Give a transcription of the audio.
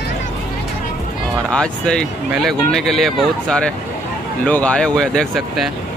और आज से ही मेले घूमने के लिए बहुत सारे लोग आए हुए हैं, देख सकते हैं।